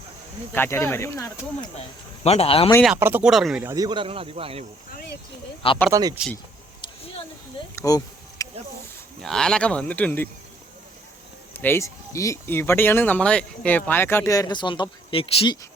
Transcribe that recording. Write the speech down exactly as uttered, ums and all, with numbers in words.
കാറ്റാടി മരം. വേണ്ട, നമ്മളിനി അപ്പുറത്തെ കൂടെ ഇറങ്ങി വരും. അതിൽ കൂടെ ഇറങ്ങണം, അതിൽ കൂടെ അങ്ങനെ പോകും. അപ്പുറത്താണ് യക്ഷി. ഓ, ഞാനൊക്കെ വന്നിട്ടുണ്ട് ഗൈസ്. ഈ ഇവിടെയാണ് നമ്മളെ ഏ, പാലക്കാട്ടുകാരുടെ സ്വന്തം യക്ഷി.